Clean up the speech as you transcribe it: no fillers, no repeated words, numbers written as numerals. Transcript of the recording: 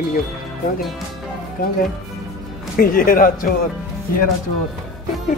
कहाँ गए, कहाँ गए? ये रहा चोर, ये रहा चोर।